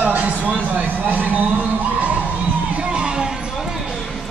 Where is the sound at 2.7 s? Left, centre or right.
Right.